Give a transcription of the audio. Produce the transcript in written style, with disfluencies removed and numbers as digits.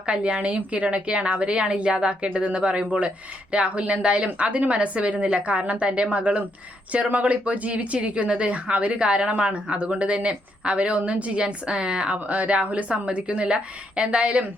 കല്യാണിയും കിരണൊക്കെയാണ്, അവരെയാണ് ഇല്ലാതാക്കേണ്ടതെന്ന് പറയുമ്പോൾ രാഹുലിന് എന്തായാലും അതിന് മനസ്സ് വരുന്നില്ല. കാരണം തന്റെ മകളും ചെറുമകളും ഇപ്പോൾ ജീവിച്ചിരിക്കുന്നത് അവർ കാരണമാണ്. അതുകൊണ്ട് തന്നെ അവരെ ഒന്നും ചെയ്യാൻ രാഹുൽ സമ്മതിക്കുന്നില്ല. എന്തായാലും.